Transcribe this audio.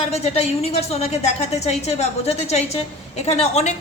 পারবে যেটা ইউনিভার্স ওনাকে দেখাতে চাইছে বা বোঝাতে চাইছে। এখানে অনেক।